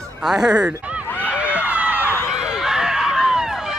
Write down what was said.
I heard.